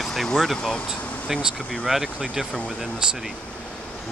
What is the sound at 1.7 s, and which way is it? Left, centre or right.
Speech, centre.